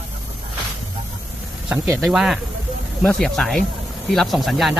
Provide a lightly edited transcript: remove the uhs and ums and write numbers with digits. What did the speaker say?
สังเกตได้ว่า เมื่อเสียบสายที่รับส่งสัญญาณ